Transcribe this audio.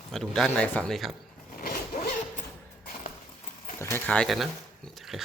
มาดูด้านในฝั่งนี้ครับ แต่คล้ายๆกันนะจะค